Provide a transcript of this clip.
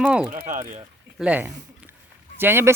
Mo. Le. Jadinya.